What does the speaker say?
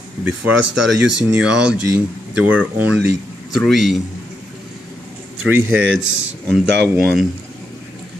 Before I started using Nualgi, there were only three heads on that one.